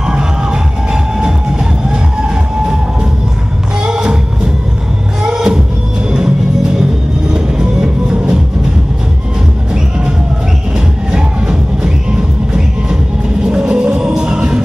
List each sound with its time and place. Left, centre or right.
0.0 s music: right
3.8 s music: right
5.2 s music: right
6.8 s music: centre
11.1 s music: right
13.4 s music: right